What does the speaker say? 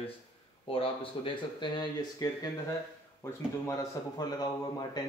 और आप इसको देख सकते हैं, ये स्केयर के अंदर है और इसमें जो हमारा सबवूफर लगा हुआ है हमारा 10।